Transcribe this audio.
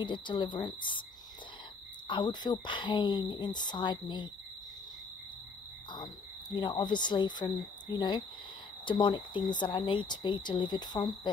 Needed deliverance, I would feel pain inside me. Obviously from demonic things that I need to be delivered from.